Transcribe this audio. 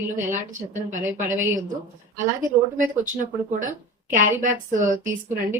ఎలాంటి చెత్తను పడవేయొద్దు. అలాగే రోడ్డు మీదకి వచ్చినప్పుడు కూడా క్యారీ బ్యాగ్స్ తీసుకురండి.